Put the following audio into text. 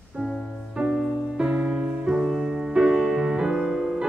(no speech)